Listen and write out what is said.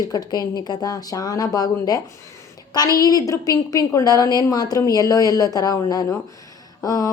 కట్టుకుంటుంది కదా, చాలా బాగుండే. కానీ వీళ్ళిద్దరు పింక్ పింక్ ఉండారు, నేను మాత్రం ఎల్లో ఎల్లో తర ఉన్నాను.